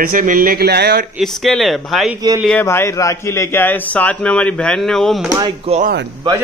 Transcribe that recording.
से मिलने के लिए आए और इसके लिए भाई के लिए भाई राखी लेके आए, साथ में हमारी बहन ने। ओ my God.